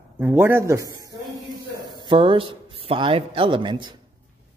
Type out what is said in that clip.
What are the first five elements?